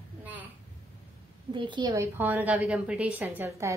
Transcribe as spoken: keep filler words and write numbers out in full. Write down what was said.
मैं। देखिए भाई फोन का भी कंपटीशन चलता है।